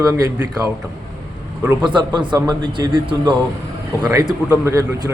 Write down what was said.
ఎంపిక కావటం, ఉప సర్పంచ్ సంబంధించి ఏదైతుందో ఒక రైతు కుటుంబం వచ్చిన.